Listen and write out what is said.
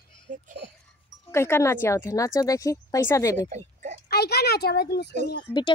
ठीक है। कहीं का नाचे आवत है? नाचो देखी, पैसा देबे फिर। आई का नाचावे तुम उसको? बिटिया।